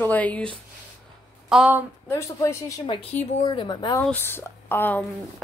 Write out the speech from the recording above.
I use. There's the PlayStation, my keyboard, and my mouse.